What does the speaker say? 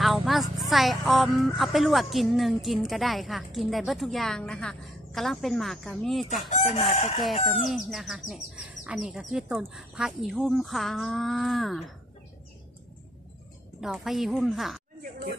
เอามาใส่อ่อม เอาไปลวกกินนึ่งกินก็ได้ค่ะ กินได้เบิดทุกอย่างนะคะ กำลังเป็นหมากกะมีจ้ะ เป็นหมากแก่ๆ กะมีนะคะ เนี่ย อันนี้ก็คือต้นผักอีหุ่มค่ะ ดอกผักอีหุ่มค่ะ